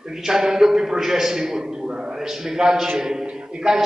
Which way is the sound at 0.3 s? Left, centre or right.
Centre.